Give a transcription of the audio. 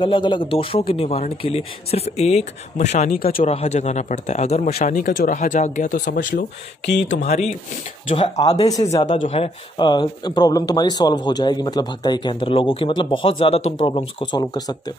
अलग अलग दोषों के निवारण के लिए सिर्फ एक मशानी का चौराहा जगाना पड़ता है। अगर मशानी का चौराहा जाग गया तो समझ लो कि तुम्हारी जो है आधे से ज़्यादा जो है प्रॉब्लम तुम्हारी सॉल्व हो जाएगी, मतलब भक्ताई के अंदर लोगों की, मतलब बहुत ज़्यादा तुम प्रॉब्लम्स को सॉल्व कर सकते हो।